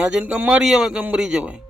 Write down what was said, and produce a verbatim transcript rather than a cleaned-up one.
ત્યાં જઈને કાં મારી આવે કે મરી જવાય.